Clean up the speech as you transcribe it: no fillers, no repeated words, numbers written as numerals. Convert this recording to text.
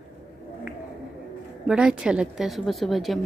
बड़ा अच्छा लगता है सुबह सुबह जब।